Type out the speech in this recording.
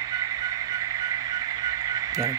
Yeah.